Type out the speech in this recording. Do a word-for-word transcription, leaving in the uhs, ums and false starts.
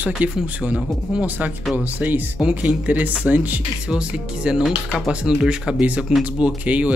Isso aqui funciona. Vou mostrar aqui pra vocês como que é interessante se você quiser não ficar passando dor de cabeça com desbloqueio.